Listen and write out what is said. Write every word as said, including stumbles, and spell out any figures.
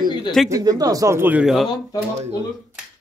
Tek tek gidelim, daha sağlıklı oluyor ya. Tamam tamam olur.